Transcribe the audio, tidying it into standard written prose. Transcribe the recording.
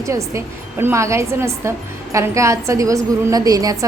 असते, पण मागायचं नसतं, कारण का आजचा दिवस गुरूंना देण्याचा.